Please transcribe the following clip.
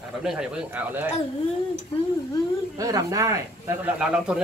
แป๊บนึงค่ะอย่าเพิ่งเอาเลย เออทำได้แล้วเราทน